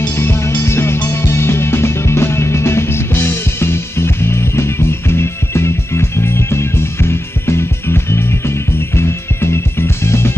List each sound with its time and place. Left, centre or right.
0.0 s music: left